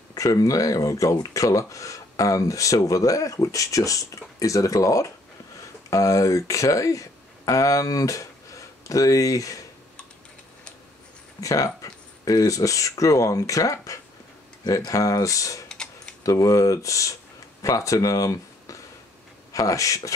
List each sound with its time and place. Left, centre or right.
0.1 s speech: left
11.4 s speech: left
15.7 s tick-tock: centre
16.3 s speech: left